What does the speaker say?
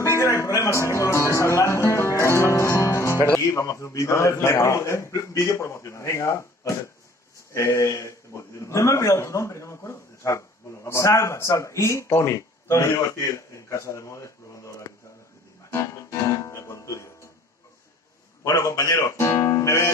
Vídeo no hay problema, salimos los tres hablando de lo que haga falta. Perdón. Y vamos a hacer un vídeo, Venga, un vídeo promocional. Venga. No me he olvidado tu nombre, no me acuerdo. Salva. Bueno, vamos Salva, Salva. ¿Y? Tony. Tony. Yo estoy en casa de Modes probando la guitarra argentina. Cuando tú digas. Bueno, compañeros, me voy a